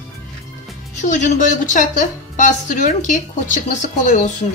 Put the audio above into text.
Şu ucunu böyle bıçakla bastırıyorum ki çıkması kolay olsun.